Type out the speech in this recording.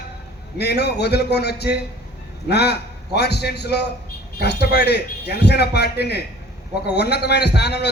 నేను వదులుకొని వచ్చి నా కాన్స్టిట్యున్సీలో కష్టపడి జనసేన పార్టీని ఒక ఉన్నతమైన స్థానంలో.